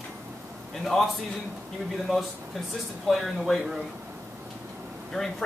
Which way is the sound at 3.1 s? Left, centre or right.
Centre.